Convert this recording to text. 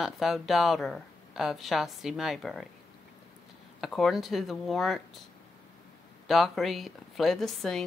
Month-old daughter of Shiesty Mayberry. According to the warrant, Dockery fled the scene.